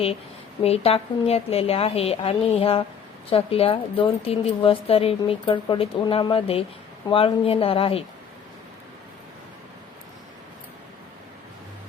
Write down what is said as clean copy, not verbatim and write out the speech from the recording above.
मी टाकून घेतलेले आहे आणि ह्या चकल्या 2-3 दिवस तरी मी कडकडीत उन्हामध्ये वाळून घेणार आहे.